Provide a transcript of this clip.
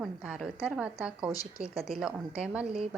ఉంటారు. తర్వాత కౌశికి గదిలో ఉంటే మళ్ళీ.